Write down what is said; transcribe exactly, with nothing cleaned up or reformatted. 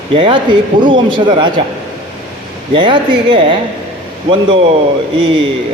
ಯಯಾತಿ ಪುರುವಂಶದ ರಾಜ. ಯಯಾತಿಗೆ ಒಂದು ಈ.